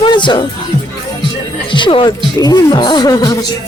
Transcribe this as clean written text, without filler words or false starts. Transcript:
পড়েছো? সত্যি মা।